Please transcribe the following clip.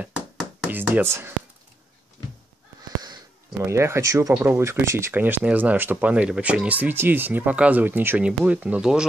Пиздец. Но я хочу попробовать включить. Конечно, я знаю, что панель вообще не светить, не показывать ничего не будет, но должен.